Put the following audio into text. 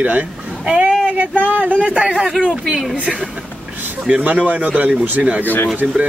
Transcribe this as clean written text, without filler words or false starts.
Mira, ¿eh? ¿Qué tal? ¿Dónde están esas groupies? Mi hermano va en otra limusina, como siempre.